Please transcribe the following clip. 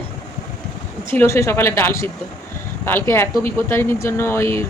ছিল সে সকালে ডাল সিদ্ধ। কালকে এত বিপত্তারিণীর জন্য ওই।